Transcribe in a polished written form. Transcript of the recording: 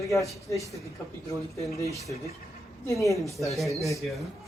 Gerçekleştirdik. Kapı hidroliklerini değiştirdik. Deneyelim isterseniz. Teşekkür ediyorum.